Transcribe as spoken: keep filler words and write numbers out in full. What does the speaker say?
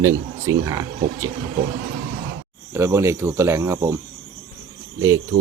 หนึ่ง สิงหาหกเจ็ดครับผม เดี๋ยวไปเบิ่งเลขธูปตัวแรงครับผม เลขธูป